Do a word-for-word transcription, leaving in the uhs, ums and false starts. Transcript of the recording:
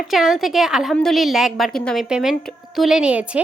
Channel থেকে আলহামদুলিল্লাহ একবার কিন্তু আমি পেমেন্ট তুলে নিয়েছি।